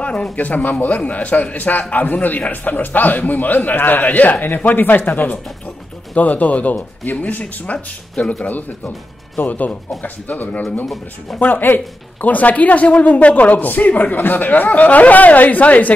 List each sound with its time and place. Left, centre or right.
0.0 s a man's voice: left
11.3 s speech: centre
11.6 s a man's voice: left